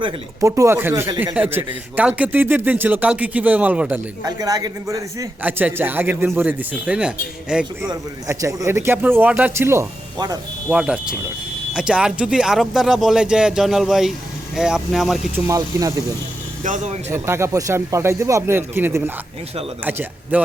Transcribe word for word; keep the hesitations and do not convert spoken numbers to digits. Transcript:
পটুয়াখালী। আচ্ছা, কালকে তো ঈদের দিন ছিল, কালকে কিভাবে মাল পাঠালেন? কালকের আগের দিন ভরে দিছি। আচ্ছা আচ্ছা, আগের দিন ভরে দিচ্ছেন তাই না? এক- আচ্ছা, এটা কি আপনার অর্ডার ছিল? অর্ডার অর্ডার ছিল। আচ্ছা, আর যদি আরকদাররা বলে যে জয়নাল ভাই এ, আপনি আমার কিছু মাল কিনা দেবেন, দেওয়া যাবে ইনশাআল্লাহ। টাকা পয়সা আমি পাঠাই দেবো, আপনি কিনে দেবেন। ইনশাআল্লাহ। আচ্ছা, দেওয়া।